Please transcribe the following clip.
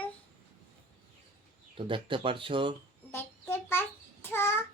তো দেখতে পারছো। দেখতে পাচ্ছ।